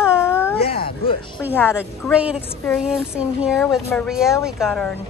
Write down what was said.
Yeah, Bush. We had a great experience in here with Maria. We got our